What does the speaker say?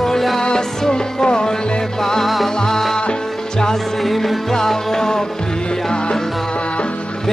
Sum kolebala, čazim glavo pijana.